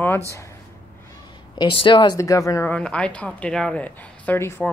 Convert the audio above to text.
Mods. It still has the governor on. I topped it out at 34.